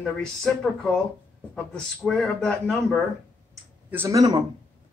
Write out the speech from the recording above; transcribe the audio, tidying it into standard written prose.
The reciprocal of the square of that number is a minimum.